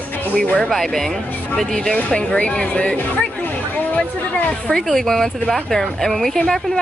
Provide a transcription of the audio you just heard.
We were vibing. The DJ was playing great music. Freakily when we went to the bathroom. Freakily when we went to the bathroom. And when we came back from the